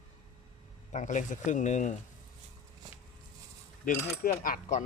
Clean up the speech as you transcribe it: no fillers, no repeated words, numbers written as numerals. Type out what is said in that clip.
ตั้งคันเร่งสักครึ่งหนึ่ง ดึงให้เครื่องอัดก่อน